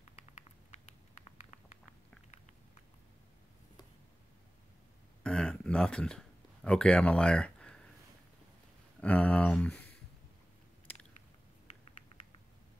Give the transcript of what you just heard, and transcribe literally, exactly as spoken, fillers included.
Eh, nothing. Okay, I'm a liar. Um.